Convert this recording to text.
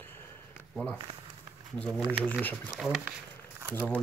Voilà. Nous avons lu Josué chapitre 1. Nous avons